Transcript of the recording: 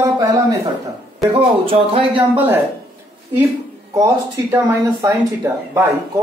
पहला मेथड था। देखो बाबू, चौथा एग्जाम्पल है, if cos theta minus sin theta by।